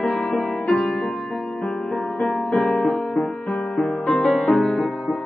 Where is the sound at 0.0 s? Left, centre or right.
Centre.